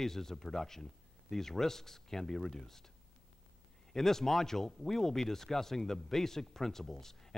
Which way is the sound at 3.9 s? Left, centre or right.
Centre.